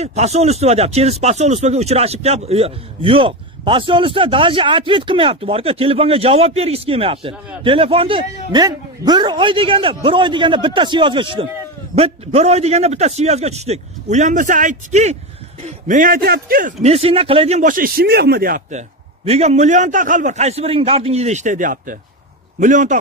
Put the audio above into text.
Посольство deyapti. Через посольство ga uchrashib deyapti. Yo'q. Посольство даже ответ qilmayapti, borku, telefonga javob bergisi kelmayapti. Telefonni men bir oy deganda bitta связь ga tushdim. Bir oy deganda bitta связь ga tushdik. U ham bo'lsa aytdiki, menga aytyaptiki, men sendan qiladigan boshqa ishim yo'qmi deyapti. Bu yerga millionta xalq bor, qaysi biring dardingni eshitay deyapti. Millionta.